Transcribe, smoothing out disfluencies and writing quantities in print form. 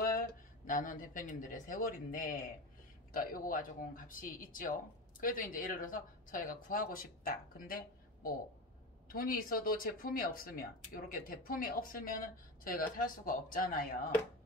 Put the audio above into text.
나눈 대표님들의 세월인데, 그러니까 요거가 조금 값이 있죠. 그래도 이제 예를 들어서 저희가 구하고 싶다. 근데 뭐 돈이 있어도 제품이 없으면, 요렇게 제품이 없으면 저희가 살 수가 없잖아요.